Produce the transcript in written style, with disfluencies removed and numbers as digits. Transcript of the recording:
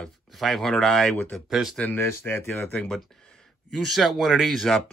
500i with the piston, this, that, the other thing. But you set one of these up.